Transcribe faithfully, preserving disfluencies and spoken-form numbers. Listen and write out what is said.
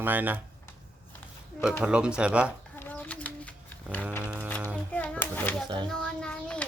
ในนะ เปิดพัดลมใส่ปะ พัดลม เออ เตือนน้อง เปิดพัดลม เดี๋ยว ใส่ ก็นอนนะนี่